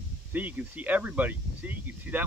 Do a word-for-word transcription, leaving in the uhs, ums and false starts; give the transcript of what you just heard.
See, you can see everybody. See, you can see that.